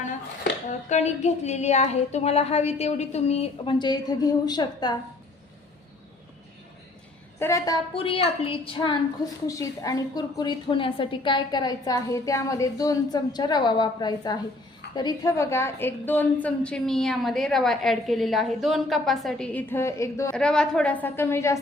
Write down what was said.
कणिक घेतलेली आहे, तुम्हाला हवी तेवढी तुम्ही म्हणजे इथं घेऊ शकता. तर आता पुरी आपली छान खुसखुशीत आणि कुरकुरीत होण्यासाठी काय करायचं आहे, त्यामध्ये 2 चमचा रवा वापरायचा आहे. तर इथं बघा, एक 2 चमचे मी यामध्ये रवा ॲड केलेला आहे. 2 कपासाठी इथं एक 2 रवा थोडासा कमी जास्त.